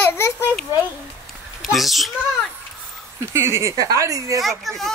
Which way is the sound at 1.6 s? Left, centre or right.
Centre.